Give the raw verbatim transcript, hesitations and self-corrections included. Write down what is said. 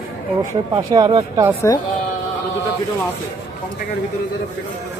অবশ্যই পাশে আরো একটা আছে। আরো দুটো বিটল আছে কম টাকার ভিতরে যারা বিটল।